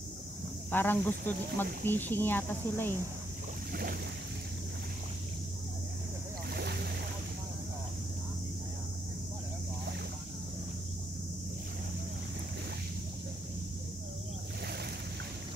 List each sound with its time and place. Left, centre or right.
0.7 s speech: centre
6.5 s boat: right